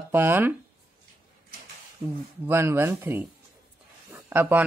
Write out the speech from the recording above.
Upon 113 upon.